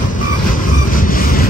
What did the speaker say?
(no speech)